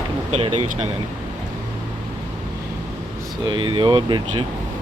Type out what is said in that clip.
ముక్కలు ఎడ చూసినా కానీ. సో ఇది ఓవర్ బ్రిడ్జ్.